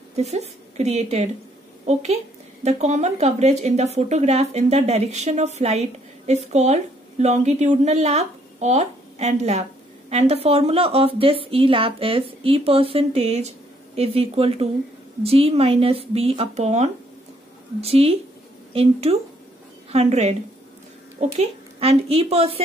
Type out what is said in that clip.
This is created. Okay, the common coverage in the photograph in the direction of flight is called longitudinal lap or end lap. And the formula of this E lap is E percentage is equal to G minus B upon G into 100. Okay, and E